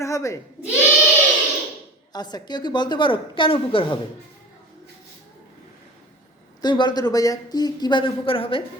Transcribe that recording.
হবে? আচ্ছা, কেউ কি বলতে পারো কেন উপকার হবে? তুমি বলো তো রুবাইয়া, কিভাবে উপকার হবে?